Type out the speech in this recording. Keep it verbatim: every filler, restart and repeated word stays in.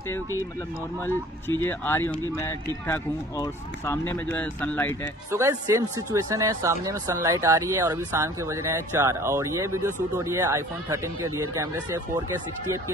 हो कि मतलब नॉर्मल चीज़ें आ रही होंगी, मैं ठीक ठाक हूँ और सामने में जो है सनलाइट है। So guys same situation है, सामने में सनलाइट आ रही है और अभी शाम के बज रहे हैं चार और ये वीडियो शूट हो रही है आईफोन थर्टीन के रियर कैमरे से फोर के सिक्सटी।